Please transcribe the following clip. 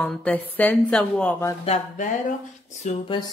Senza uova, davvero super.